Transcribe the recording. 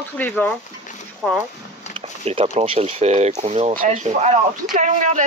Tous les 20, je crois. Hein. Et ta planche, elle fait combien en centimètres? Alors, toute la longueur de la